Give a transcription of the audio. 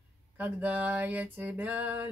Когда я тебя.